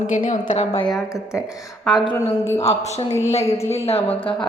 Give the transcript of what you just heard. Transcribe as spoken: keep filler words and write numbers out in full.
ಒಂಥರ ಭಯ ಆಗುತ್ತೆ. ಆದರೂ ನನಗೆ ಆಪ್ಷನ್ ಇಲ್ಲ, ಇರಲಿಲ್ಲ ಅವಾಗ.